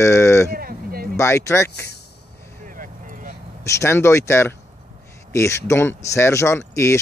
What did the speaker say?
Bytrek, Stendeuter és Don Serzsan, és